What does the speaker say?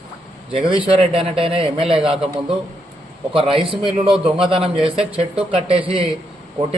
Jagadishwar Reddy అనేటైనా MLA కాకముందు ఒక rice మిల్లులో దొంగతనం చేస్తే చెట్టు కట్టేసి కొట్టి.